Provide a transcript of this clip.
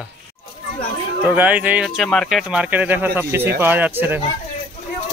তো গাইস এই হচ্ছে মার্কেট, মার্কেটে দেখো সবকিছুই পাওয়া যাচ্ছে দেখো।